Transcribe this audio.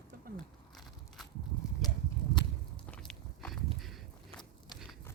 Ito pa na.